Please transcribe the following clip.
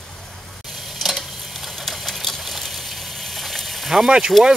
How much was